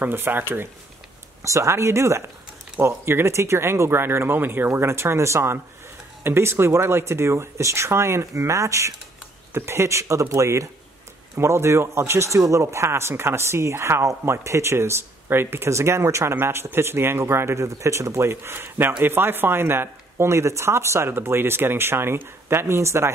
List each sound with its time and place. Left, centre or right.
0.0 s speech: right
1.4 s speech: right